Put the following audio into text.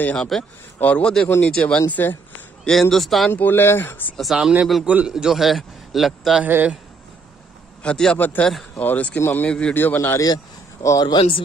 यहाँ पे। और वो देखो नीचे वंश है, ये हिंदुस्तान पुल है, सामने बिल्कुल जो है लगता है हथिया पत्थर। और इसकी मम्मी वीडियो बना रही है और वंश।